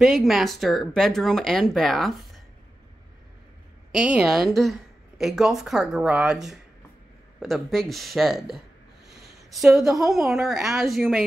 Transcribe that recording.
Big master bedroom and bath, and a golf cart garage with a big shed. So the homeowner, as you may